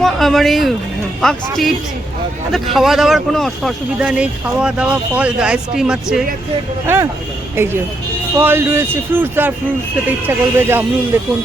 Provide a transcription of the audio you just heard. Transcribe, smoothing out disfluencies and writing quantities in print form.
মানে park street, খাওয়া দাওয়ার কোনো অসুবিধা নেই, খাওয়া দাওয়া, ফল, আইসক্রিম আছে। হ্যাঁ, এই যে ফল রয়েছে, ফ্রুটস, আর ফ্রুটস খেতে ইচ্ছা করবে, জামরুল দেখুন।